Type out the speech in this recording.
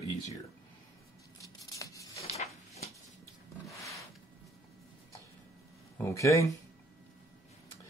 Easier. Okay.